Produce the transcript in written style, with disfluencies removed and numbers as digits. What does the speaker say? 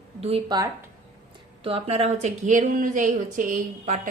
দুই পার্ট। তো আপনারা হচ্ছে ঘের অনুযায়ী হচ্ছে এই পার্টটা।